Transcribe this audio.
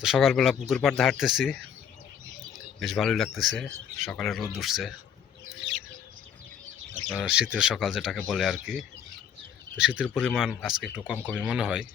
তো সকালবেলা পুকুর পাড় দিয়ে হাঁটতেছি, বেশ ভালোই লাগতেছে। সকালে রোদ উঠছে, আপনার শীতের সকাল যেটাকে বলে আর কি। তো শীতের পরিমাণ আজকে একটু কম কমই মনে হয়।